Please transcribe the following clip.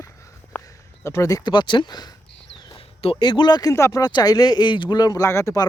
আপনারা দেখতে পাচ্ছেন। তো এগুলা কিন্তু আপনারা চাইলে এইগুলো লাগাতে পারবেন।